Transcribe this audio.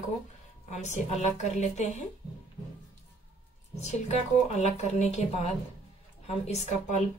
को आम से अलग कर लेते हैं। छिलका को अलग करने के बाद हम इसका पल्प।